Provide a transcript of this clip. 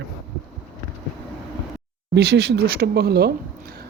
বিশেষ দ্রষ্টব্য হলো,